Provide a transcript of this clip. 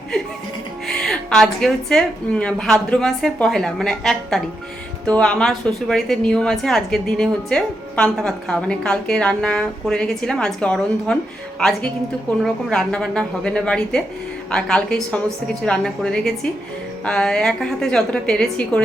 আজকে হচ্ছে ভাদ্র মাসের পহেলা, মানে 1 তারিখ। তো আমার শ্বশুরবাড়িতে নিয়ম আছে আজকের দিনে হচ্ছে পান্তা ভাত খাওয়া, মানে কালকে রান্না করে রেখেছিলাম, আজকে অরন্ধন। আজকে কিন্তু কোনো রকম রান্না বান্না হবে না বাড়িতে, আর কালকেই সমস্ত কিছু রান্না করে রেখেছি। একা হাতে যতটা পেরেছি করে।